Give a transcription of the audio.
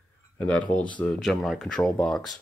And that holds the Gemini control box.